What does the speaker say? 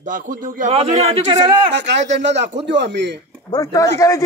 दाखवून देऊ की आपण बाजूला आमची अधिकाऱ्याला. संघटना काय त्यांना दाखवून देऊ आम्ही. भ्रष्ट अधिकाऱ्याची.